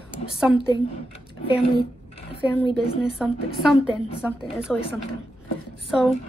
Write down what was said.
Something. Family business, something, something, something. It's always something. So.